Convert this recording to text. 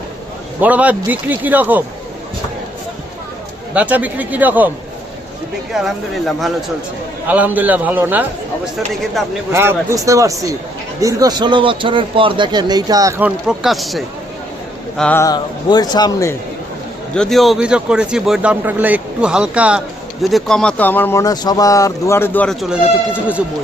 বড় ভাই, বিক্রি কিরকম? বেচা বিক্রি কিরকম? বিক্রি আলহামদুলিল্লাহ ভালো চলছে। আলহামদুলিল্লাহ ভালো না? অবস্থা দেখে তো আপনি বুঝতে পারছেন। হ্যাঁ, বুঝতে পারছি। দীর্ঘ 16 বছরের পর দেখেন এইটা এখন প্রকাশ্যে বইয়ের সামনে। যদিও অভিযোগ করেছি বইয়ের দামটাগুলো একটু হালকা যদি কমাতো, আমার মনে হয় সবার দুয়ারে দুয়ারে চলে যেত কিছু কিছু বই।